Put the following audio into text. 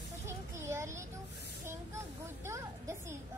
To think clearly, to think good.